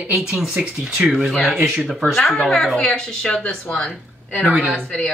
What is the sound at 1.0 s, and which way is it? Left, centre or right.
Speech, centre.